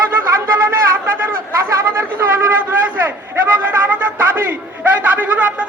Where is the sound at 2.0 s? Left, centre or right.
Right.